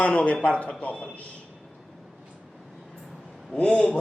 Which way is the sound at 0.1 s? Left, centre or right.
Left.